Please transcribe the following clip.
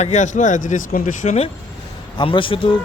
আগে আসলো as it is কন্ডিশনে। আমরা শুধু।